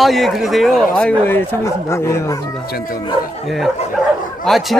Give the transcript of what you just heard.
아, 예, 그러세요? 아이고, 예, 처음 뵙겠습니다. 예, 반갑습니다. 전도입니다. 예. 아, 지난.